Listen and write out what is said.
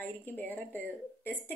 ആയിരിക്കും, വേറെ ടേസ്റ്റ്.